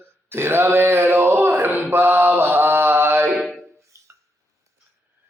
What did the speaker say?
திரவேலோரெம்பாவாய்.